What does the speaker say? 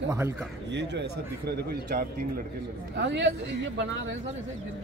महल का। ये जो ऐसा दिख रहा है, देखो ये 4-3 लड़के लड़के। हाँ, ये बना रहे हैं सर, इसे।